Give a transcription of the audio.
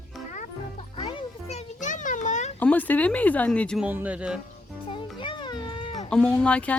Anne, seveceğim ama. Ama sevemeyiz anneciğim onları. Seveceğim ama. Ama onlar kendi